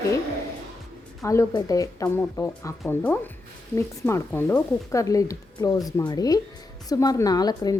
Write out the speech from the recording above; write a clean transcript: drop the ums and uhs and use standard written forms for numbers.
ಆಲೂಗಡ್ಡೆ, ಟೊಮೊಟೊ ಹಾಕ್ಕೊಂಡು ಮಿಕ್ಸ್ ಮಾಡಿಕೊಂಡು cooker lid close ಮಾಡಿ ಸುಮಾರು 4ರಿಂದ.